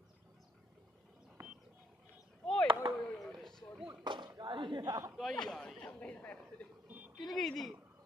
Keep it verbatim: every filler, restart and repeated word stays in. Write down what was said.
ओए ओए ओए ओए गाड़ी गई गाड़ी किन गई थी?